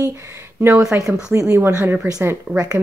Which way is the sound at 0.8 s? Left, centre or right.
Right.